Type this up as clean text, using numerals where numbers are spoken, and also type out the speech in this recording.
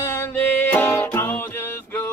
Let it all just go.